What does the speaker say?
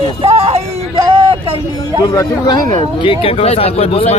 चुप रही ने। कि केकरो साथ कोई दुश्मनी।